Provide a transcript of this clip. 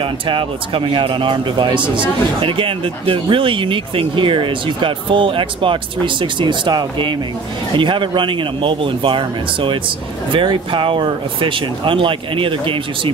On tablets coming out on ARM devices. And again, the really unique thing here is you've got full Xbox 360 style gaming, and you have it running in a mobile environment, so it's very power efficient, unlike any other games you've seen.